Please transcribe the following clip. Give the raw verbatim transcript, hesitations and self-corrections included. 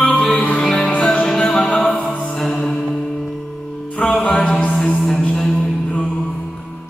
Nędzarzy na manowce prowadzi system ślepych dróg.